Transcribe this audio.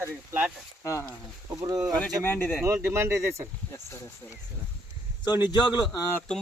Sir plot. ಹಾಂ ಹಾಂ ಹಾಂ ಒಬ್ಬರು. ಒಳ್ಳೆ ಡಿಮ್ಯಾಂಡ್ ಇದೆ. ಡಿಮ್ಯಾಂಡ್ ಇದೆ sir. Yes sir, yes sir, yes sir. So ನಿಜವಾಗ್ಲೂ ತುಂಬ.